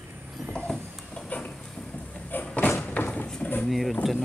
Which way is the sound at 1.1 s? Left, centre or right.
Centre.